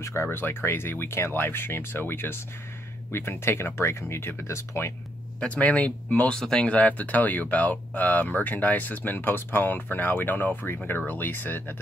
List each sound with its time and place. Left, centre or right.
0.0 s speech: left
5.4 s speech: centre
6.7 s speech: left